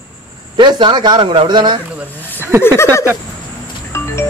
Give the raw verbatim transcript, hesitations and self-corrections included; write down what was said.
Taste ஆனா காரம் கூட அப்படிதானே?